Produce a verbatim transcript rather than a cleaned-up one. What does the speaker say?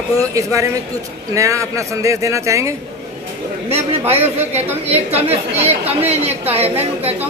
तो इस बारे में कुछ नया अपना संदेश देना चाहेंगे? मैं अपने भाइयों से कहता हूँ, एकता में एकता में अनेकता है। मैं कहता हूँ।